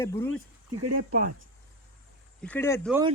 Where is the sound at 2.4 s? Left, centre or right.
Centre.